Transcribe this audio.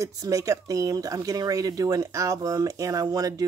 It's makeup themed. I'm getting ready to do an album and I want to do